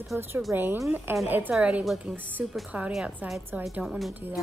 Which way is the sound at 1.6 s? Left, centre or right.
Centre.